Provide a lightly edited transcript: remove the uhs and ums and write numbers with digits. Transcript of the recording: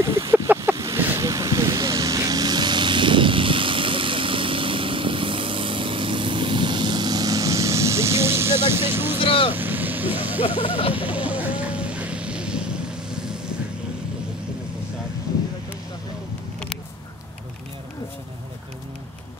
Když ti ulítne, tak seš loser! Rozměr tlačeného letounu.